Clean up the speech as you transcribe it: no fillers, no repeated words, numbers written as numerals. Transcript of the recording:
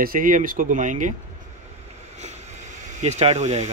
जैसे ही हम इसको घुमाएंगे ये स्टार्ट हो जाएगा।